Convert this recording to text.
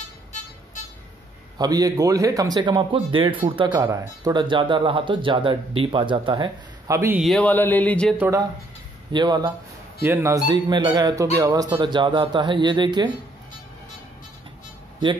अभी ये गोल्ड है, कम से कम आपको 1.5 फुट तक आ रहा है, थोड़ा ज़्यादा रहा तो ज़्यादा डीप आ जाता है। अभी ये वाला ले लीजिए, थोड़ा ये वाला, ये नज़दीक में लगाया तो भी आवाज़ थोड़ा ज़्यादा आता है। ये देखिए, ये।